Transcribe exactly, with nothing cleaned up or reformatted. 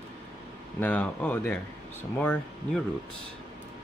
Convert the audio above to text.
Now, oh, there, some more new roots.